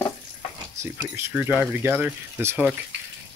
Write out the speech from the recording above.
So you put your screwdriver together, this hook.